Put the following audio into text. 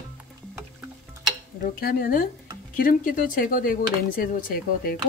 이렇게 하면은 기름기도 제거되고 냄새도 제거되고.